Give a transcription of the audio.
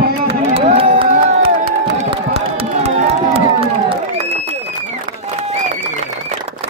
பிரகாசன் 2 கோடி ரூபாய்.